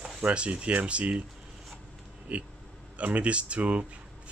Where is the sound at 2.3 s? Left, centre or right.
Right.